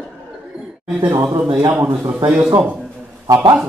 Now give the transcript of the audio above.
Nosotros medíamos nuestros pedidos ¿cómo? A pasos.